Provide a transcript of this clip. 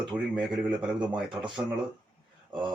തൊഴിൽ മേഖലകളിൽ പലവിധമായ തടസ്സങ്ങൾ,